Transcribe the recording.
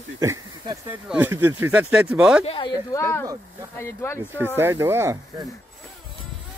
תפיסת שתי אצבעות. זה תפיסת שתי אצבעות? כן, הידועה. הידועה זו תפיסה ידועה. כן.